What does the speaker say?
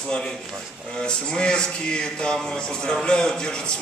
Слали смски, там поздравляют, держат.